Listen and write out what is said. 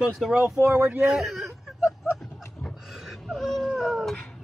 Supposed to roll forward yet?